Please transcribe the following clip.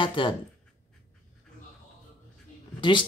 Method.